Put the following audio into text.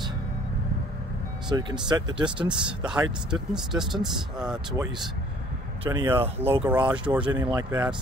So you can set the distance, the height distance to any low garage doors, anything like that.